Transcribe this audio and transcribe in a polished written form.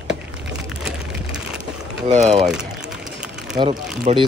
ले भाई यार बड़ी।